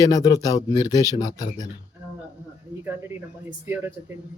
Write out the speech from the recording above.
ಏನಾದರೂ ತಾವು ನಿರ್ದೇಶನ ಆ ಥರದ್ದೇನು? ಈಗ ಆಲ್ರೆಡಿ ನಮ್ಮ SP ಅವರ ಜೊತೆ.